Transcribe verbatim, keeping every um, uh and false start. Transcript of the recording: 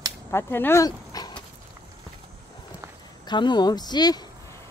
밭에는 가뭄 없이.